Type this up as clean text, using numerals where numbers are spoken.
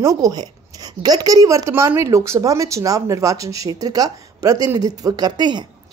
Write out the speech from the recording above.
को है। गडकरी वर्तमान में लोकसभा में चुनाव निर्वाचन क्षेत्र का प्रतिनिधित्व करते हैं।